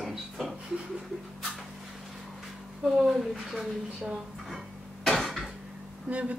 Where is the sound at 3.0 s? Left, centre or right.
Centre.